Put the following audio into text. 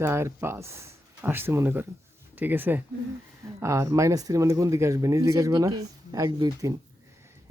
4, 5 আসছে মনে করেন, ঠিক আছে? আর -3 মানে কোন দিকে আসবে? নিচ দিকে আসবে না? 1, 2, 3।